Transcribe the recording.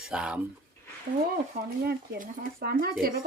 3 โอ้ขออนุญาตเขียนนะคะ357แล้ว